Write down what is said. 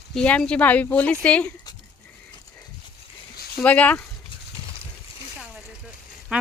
ही आमची भावी पोलीस आहे बघा.